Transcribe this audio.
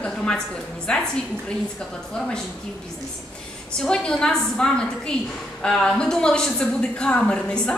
Громадської організації "Українська платформа жінки в бізнесі". Сьогодні у нас з вами такий, ми думали, що це буде камерний захід.